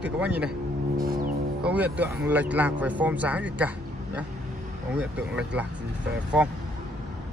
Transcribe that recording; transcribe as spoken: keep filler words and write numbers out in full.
Thì các bác nhìn này, không hiện tượng lệch lạc về form dáng gì cả nhá, không hiện tượng lệch lạc gì về form.